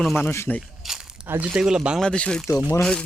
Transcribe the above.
কোনো মানুষ নেই। আর যদি এগুলো বাংলাদেশে হইতো মনে হয়।